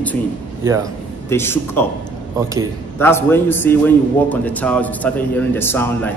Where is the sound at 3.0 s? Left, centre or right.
Centre.